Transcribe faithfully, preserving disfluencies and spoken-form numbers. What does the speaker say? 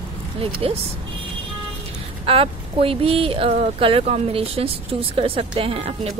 Like this. आप कोई भी colour combination choose कर सकते हैं अपने।